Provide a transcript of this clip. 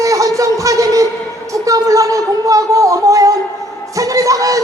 헌정 파괴 및 국가문란을 공모하고 엄호해온 새누리당은.